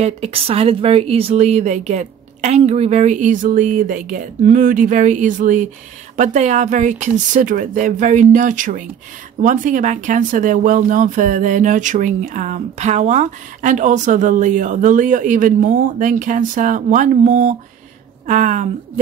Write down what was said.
Get excited very easily. They get angry very easily. They get moody very easily, but they are very considerate. They're very nurturing. One thing about Cancer, they're well known for their nurturing power, and also the Leo. The Leo even more than Cancer. One more,